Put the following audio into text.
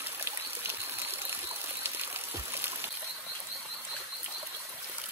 (no speech)